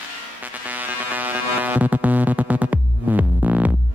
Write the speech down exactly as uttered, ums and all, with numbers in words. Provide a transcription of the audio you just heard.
(no speech)